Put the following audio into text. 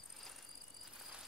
(no speech)